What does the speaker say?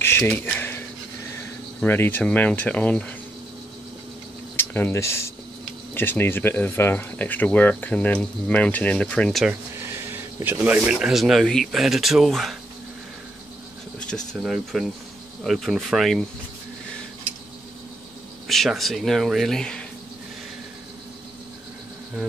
Sheet ready to mount it on, and this just needs a bit of extra work and then mounting in the printer, which at the moment has no heatbed at all, so it's just an open frame chassis now really.